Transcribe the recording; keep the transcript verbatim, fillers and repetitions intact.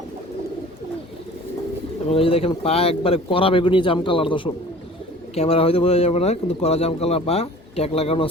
এবং এই যে দেখেন পা একবারে কড়া বেগুনি জাম কালার দর্শক, ক্যামেরা হয়তো বোঝা যাবে না, কিন্তু কড়া জাম কালার পা, ট্যাগ লাগানো।